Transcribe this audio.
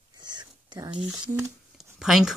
Stunting. Pine.